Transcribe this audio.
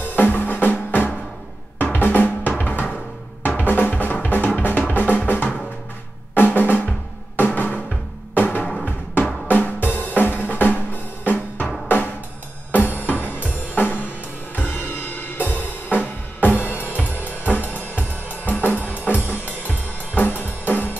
(no speech)